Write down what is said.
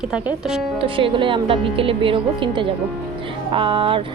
থাকে, তো সেগুলোই আমরা বিকেলে বেরোবো, কিনতে যাব। আর।